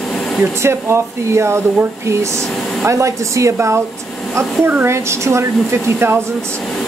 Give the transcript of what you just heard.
Your tip off the workpiece. I like to see about a quarter inch, 250 thousandths.